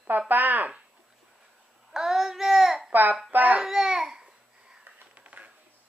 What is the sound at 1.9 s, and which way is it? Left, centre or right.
Babbling, centre.